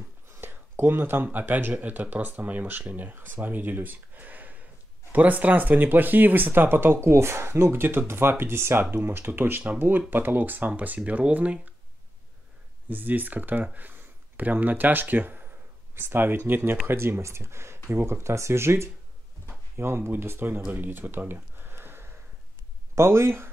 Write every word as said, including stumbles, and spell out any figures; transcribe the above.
Комнатам, опять же, это просто мое мышление. С вами делюсь. Пространства неплохие, высота потолков, ну, где-то два пятьдесят, думаю, что точно будет. Потолок сам по себе ровный. Здесь как-то прям натяжки ставить нет необходимости. Его как-то освежить, и он будет достойно выглядеть в итоге. Полы.